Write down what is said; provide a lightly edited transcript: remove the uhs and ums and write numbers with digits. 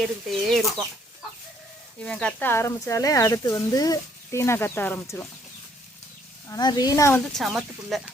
கேட்டுக்கிட்டே இருப்பான். இவன் கத்த ஆரம்பித்தாலே அடுத்து வந்து டீனா கத்த ஆரம்பிச்சிடும். ஆனால் ரீனா வந்து சமத்து புள்ள.